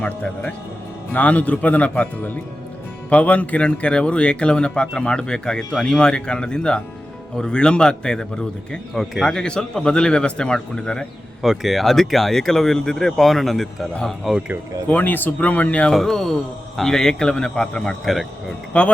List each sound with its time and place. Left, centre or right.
0.0 s speech: centre
11.4 s speech: centre
14.8 s speech: left
15.9 s speech: centre
18.0 s speech: centre
18.7 s speech: centre